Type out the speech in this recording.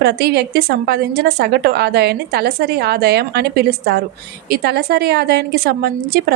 ప్రతి వ్యక్తి సంపాదించిన సగటు ఆదాయాన్ని తలసరి ఆదాయం అని పిలుస్తారు. ఈ తలసరి ఆదాయానికి సంబంధించి.